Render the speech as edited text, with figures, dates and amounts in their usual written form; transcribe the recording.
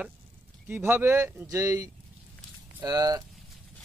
কিভাবে যেই।